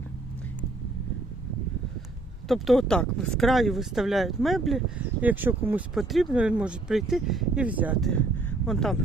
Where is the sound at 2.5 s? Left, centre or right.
Centre.